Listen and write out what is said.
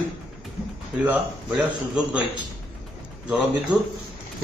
ମିଳିବା ଭଳିଆ ସୁଯୋଗ ରହିଛି। ଜଳ ବିଦ୍ୟୁତ।